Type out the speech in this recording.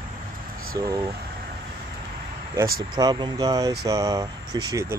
So that's the problem, guys. Appreciate the